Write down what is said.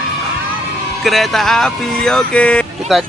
Kereta api, oke. Kita